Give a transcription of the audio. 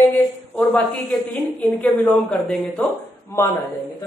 और बाकी के 3 इनके विलोम कर देंगे तो मान आ जाएंगे। तो।